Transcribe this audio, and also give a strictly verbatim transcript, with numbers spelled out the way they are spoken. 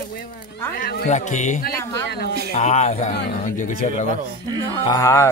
¿La qué? Ah, o sea, no, yo escuché otra cosa. Ajá.